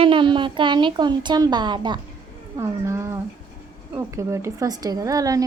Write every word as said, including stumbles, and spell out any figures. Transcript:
నమ్మకాన్ని కొంచెం బాధ. అవునా, ఓకే బేటీ, ఫస్ట్ డే కదా, అలానే.